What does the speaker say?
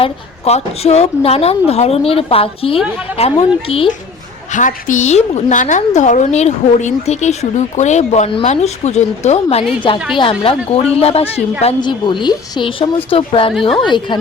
কচ্ছপ, নানান ধরনের পাখি, এমনকি হাতি, নানান ধরনের হরিণ থেকে শুরু করে বনমানুষ পর্যন্ত, মানে যাকে আমরা গরিলা বা শিম্পাঞ্জি বলি, সেই সমস্ত প্রাণীও এখানে।